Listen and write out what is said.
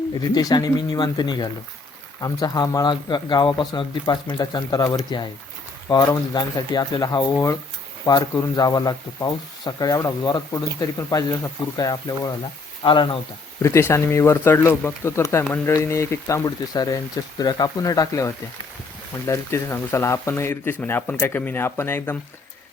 रितेश आणि मी निवांत निघालो. आमचा हा मळा गावापासून अगदी 5 मिनिटाच्या अंतरावरती आहे. वावरामध्ये जाण्यासाठी आपल्याला हा ओहळ पार करून जावा लागतो. पाऊस सकाळी एवढा जोरात पडून तरी पण पाहिजे जसा पूर काय आपल्या ओहळाला आला नव्हता. रितेश आणि मी वर चढलो. बघतो तर काय, मंडळीने एक एक तांबडचे साऱ्यांच्या सुत्र्या कापून टाकल्या होत्या. म्हटलं रितेश सांगू, चला आपण. रितेश म्हणे, आपण काय कमी नाही, आपण एकदम.